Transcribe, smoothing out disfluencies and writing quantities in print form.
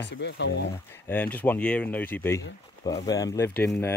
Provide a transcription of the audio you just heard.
Yeah. Just 1 year in Nosy Be, but I've lived in